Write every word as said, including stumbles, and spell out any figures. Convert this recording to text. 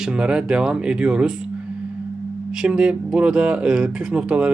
Paylaşımlara devam ediyoruz. Şimdi burada e, püf noktaları.